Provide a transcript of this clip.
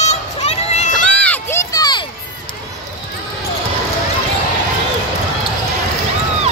Come on, defense!